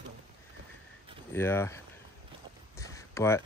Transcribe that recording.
Yeah. But